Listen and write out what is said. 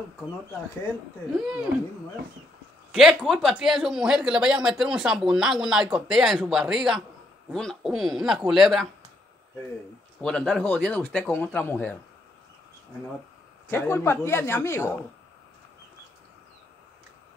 Con otra gente, lo mismo es. ¿Qué culpa tiene su mujer que le vayan a meter un zambunán, una icotea en su barriga, una culebra? Sí. Por andar jodiendo usted con otra mujer. No, ¿qué culpa tiene, amigo?